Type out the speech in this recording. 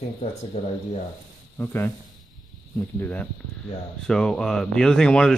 Think that's a good idea. Okay, we can do that. Yeah. So the other thing I wanted to